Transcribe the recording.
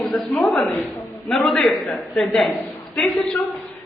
Заснований, народився цей день в